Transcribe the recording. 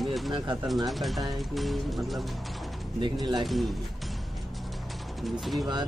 इतना खतरनाक कटा है कि मतलब देखने लायक नहीं है। दूसरी बात।